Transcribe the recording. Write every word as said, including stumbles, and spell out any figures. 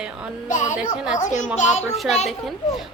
অন্ন দেখেন, আজকের মহাপ্রসাদ দেখেন।